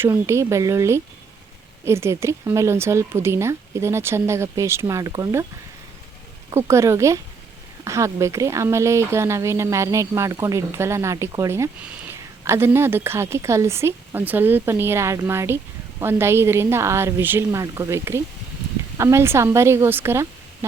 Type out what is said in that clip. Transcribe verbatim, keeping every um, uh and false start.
ಶುಂಠಿ, ಬೆಳ್ಳುಳ್ಳಿ ಇರ್ತೈತ್ರಿ. ಆಮೇಲೆ ಒಂದು ಸ್ವಲ್ಪ ಪುದೀನ, ಇದನ್ನು ಚೆಂದಾಗಿ ಪೇಸ್ಟ್ ಮಾಡಿಕೊಂಡು ಕುಕ್ಕರಿಗೆ ಹಾಕ್ಬೇಕು ರೀ. ಆಮೇಲೆ ಈಗ ನಾವೇನು ಮ್ಯಾರಿನೇಟ್ ಮಾಡ್ಕೊಂಡು ಇಟ್ವಲ್ಲ ನಾಟಿ ಕೋಳಿನ, ಅದನ್ನು ಅದಕ್ಕೆ ಹಾಕಿ ಕಲಸಿ ಒಂದು ಸ್ವಲ್ಪ ನೀರು ಆ್ಯಡ್ ಮಾಡಿ ಒಂದು ಐದರಿಂದ ಆರು ವಿಷಿಲ್ ಮಾಡ್ಕೋಬೇಕ್ರಿ. ಆಮೇಲೆ ಸಾಂಬಾರಿಗೋಸ್ಕರ.